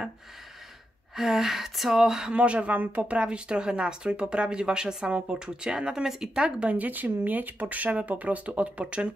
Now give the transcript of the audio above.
Co może Wam poprawić trochę nastrój, poprawić Wasze samopoczucie, natomiast i tak będziecie mieć potrzebę po prostu odpoczynku.